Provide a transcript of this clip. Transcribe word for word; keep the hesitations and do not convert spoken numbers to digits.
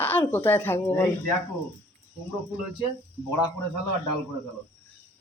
আর কোথায় থাকবো বলো? এই দেখো কুমড়ো ফুল হয়েছে, বড়া করে ফেলো আর ডাল করে ফেলো।